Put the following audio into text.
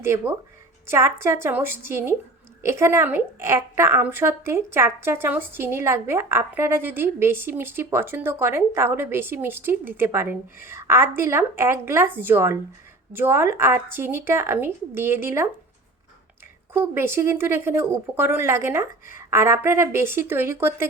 দেব 4 চা চামচ চিনি। এখানে আমি একটা আমসত্ত্বে 4 চা চামচ চিনি লাগবে। আপনারা যদি বেশি মিষ্টি পছন্দ করেন তাহলে বেশি মিষ্টি দিতে পারেন। আর দিলাম 1 গ্লাস জল। জল আর চিনিটা আমি দিয়ে দিলাম। খুব বেশি কিন্তু এখানে উপকরণ লাগে না। আর আপনারা বেশি তৈরি করতে